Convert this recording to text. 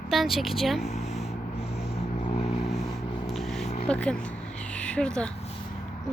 Çekeceğim. Bakın şurada.